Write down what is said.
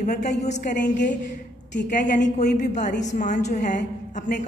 का यूज़ करेंगे, ठीक है, यानी कोई भी भारी सामान जो है अपने।